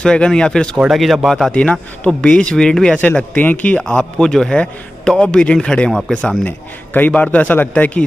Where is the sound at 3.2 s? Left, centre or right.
Left.